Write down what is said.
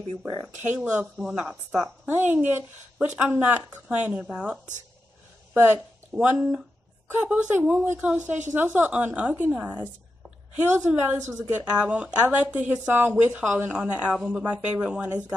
Everywhere. K-Love will not stop playing it, which I'm not complaining about. But one, crap, I would say One Way Conversations, also Unorganized. Hills and Valleys was a good album. I liked his song with Holland on the album, but my favorite one is